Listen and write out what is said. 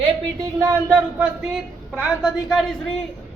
એ મીટિંગના અંદર ઉપસ્થિત પ્રાંત અધિકારી શ્રી.